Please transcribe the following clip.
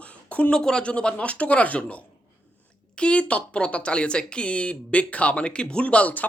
ক্ষুণ্ণ করার জন্য বা নষ্ট করার জন্য কি তৎপরতা চালিয়েছে, কি ব্যাখ্যা, মানে কি ভুলভাল।